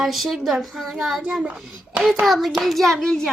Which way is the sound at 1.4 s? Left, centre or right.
Centre.